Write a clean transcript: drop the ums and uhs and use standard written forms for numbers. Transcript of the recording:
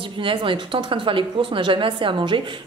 Punaise, on est tout le temps en train de faire les courses, on n'a jamais assez à manger.